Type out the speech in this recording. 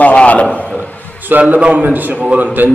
Alam. Suwal labaŋo meŋ ti, Cheikh, wo loŋ.